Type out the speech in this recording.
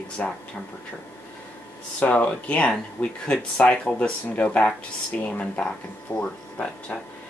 Exact temperature. So again, we could cycle this and go back to steam and back and forth, but